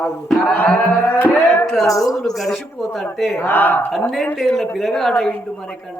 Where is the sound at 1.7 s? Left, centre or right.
Centre.